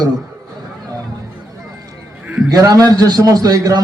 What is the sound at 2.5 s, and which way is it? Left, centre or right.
A man's voice, right.